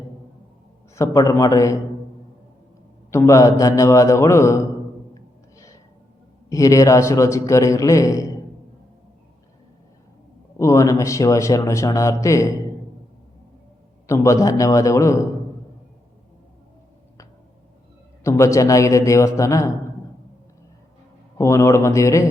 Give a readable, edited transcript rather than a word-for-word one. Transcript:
Support ಮಾಡಿರಿ. ತುಂಬ ಧನ್ಯವಾದಗಳು. ಹಿರಿಯರ ಆಶೀರ್ವಾದ ಚಿಕ್ಕವರಿಗಿರಲಿ. ಓ ನಮಃ ಶಿವ, ಶರಣು ಶರಣಾರ್ಥಿ. ತುಂಬ ಧನ್ಯವಾದಗಳು. ತುಂಬ ಚೆನ್ನಾಗಿದೆ ದೇವಸ್ಥಾನ. ಹೂ ನೋಡಿ ಬಂದೀವಿ ರೀ.